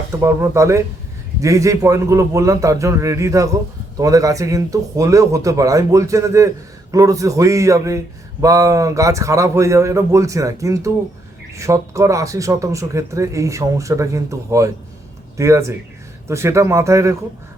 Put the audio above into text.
রাখতে পারবো না। তাহলে যেই যেই পয়েন্টগুলো বললাম তার জন্য রেডি থাকো, তোমাদের কাছে কিন্তু হলেও হতে পারে। আমি বলছি না যে ক্লোরোসিস হয়েই যাবে বা গাছ খারাপ হয়ে যাবে, এটা বলছি না, কিন্তু শতকরা 80% ক্ষেত্রে এই সমস্যাটা কিন্তু হয়, ঠিক আছে? তো সেটা মাথায় রেখো।